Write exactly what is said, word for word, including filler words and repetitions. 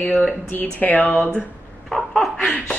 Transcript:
Detailed.